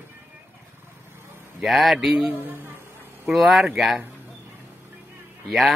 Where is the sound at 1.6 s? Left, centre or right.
Centre.